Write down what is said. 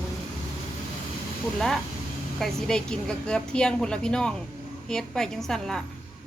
พุ่นละ ก็สิได้กินก็เกือบเที่ยงพุ่นละพี่น้องเฮ็ดไปจังซั่นละ